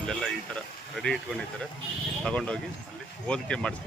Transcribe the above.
ಇಲ್ಲೆಲ್ಲ ಈ ಥರ ರೆಡಿ ಇಟ್ಕೊಂಡಿದ್ದಾರೆ. ತಗೊಂಡೋಗಿ ಅಲ್ಲಿ ಓದಿಕೆ ಮಾಡಿಸ್ಬೇಕು.